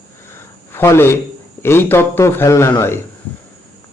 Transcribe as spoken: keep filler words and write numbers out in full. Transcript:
ফলে এই তত্ত্ব ফেলনা নয়।